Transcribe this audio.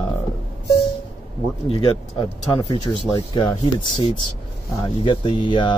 You get a ton of features like heated seats. You get the